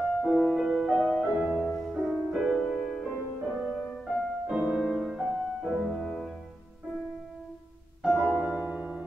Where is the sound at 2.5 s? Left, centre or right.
Centre.